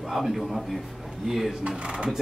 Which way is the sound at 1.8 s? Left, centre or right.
Right.